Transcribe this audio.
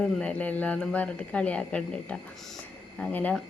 തിന്നലല്ലോ എന്നും പറഞ്ഞിട്ട് കളിയാക്കണ്ട് കേട്ടോ. അങ്ങനെ.